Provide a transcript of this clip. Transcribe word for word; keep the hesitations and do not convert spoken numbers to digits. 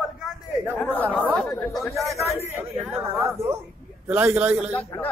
खिलाई खिलाई खिलाई।